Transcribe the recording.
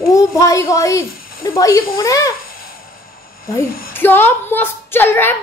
ओ भाई गाइस, अरे भाई ये कौन है भाई, क्या मस्त चल रहा है।